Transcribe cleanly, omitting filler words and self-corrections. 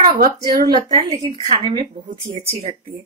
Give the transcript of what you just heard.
थोड़ा वक्त जरूर लगता है, लेकिन खाने में बहुत ही अच्छी लगती है।